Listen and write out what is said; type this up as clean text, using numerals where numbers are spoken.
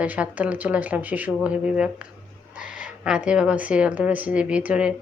তাই সাততলায় চলে আসলাম শিশু বহির্বিভাগ। হাতে বাবা সিরিয়াল ধরেছে যে ভিতরে।